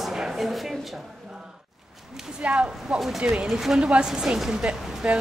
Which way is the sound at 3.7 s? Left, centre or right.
Centre.